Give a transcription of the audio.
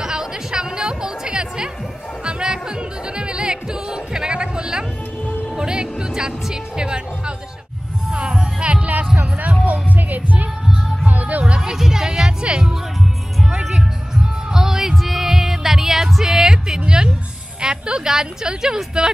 আউদের সামনেও পৌঁছে গেছে। আমরা এখন দুজনে মিলে একটু কেনাকাটা করলাম, করে একটু যাচ্ছি এবার আউদের সামনে। অ্যাট লাস্ট আমরা পৌঁছে গেছি। আউদে ওরা কি ঢুকে গেছে? ওই যে দাঁড়িয়ে আছে তিনজন। এত গান চলছে বুঝতে পারছি।